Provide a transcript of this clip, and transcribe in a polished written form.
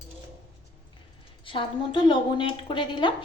স্বাদ মতো লবণ অ্যাড করে দিলাম।